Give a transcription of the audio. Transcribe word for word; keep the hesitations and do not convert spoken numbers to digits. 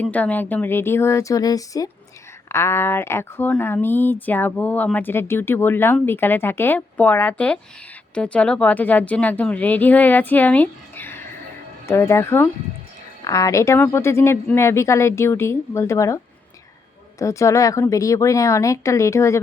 কিন্তু আমি একদম রেডি হয়ে চলে এসেছি। আর এখন আমি যাব আমার যেটা ডিউটি বললাম বিকালে থাকে পড়াতে। তো চলো পড়াতে যাওয়ার জন্য একদম রেডি হয়ে গেছি আমি। তো দেখো, আর এটা আমার প্রতিদিনের বিকালের ডিউটি বলতে পারো। তো চলো এখন বেরিয়ে পড়ি, না অনেকটা লেট হয়ে যাবে।